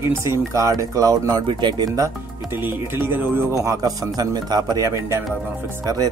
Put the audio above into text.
SIM card cloud not be tracked in the Italy. Italy का जो भी होगा वहाँ का फंक्शन में था, पर यहाँ पे इंडिया में लॉकडाउन फिक्स कर रहे।